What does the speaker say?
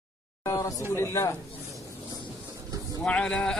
رسول الله وعلى.